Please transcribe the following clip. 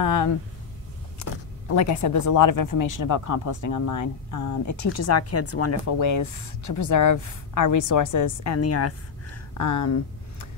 Like I said, there's a lot of information about composting online. It teaches our kids wonderful ways to preserve our resources and the earth.